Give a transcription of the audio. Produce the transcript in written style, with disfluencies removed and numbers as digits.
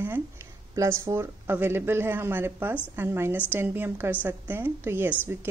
हैं, +4 अवेलेबल है हमारे पास एंड -10 भी हम कर सकते हैं। तो yes, we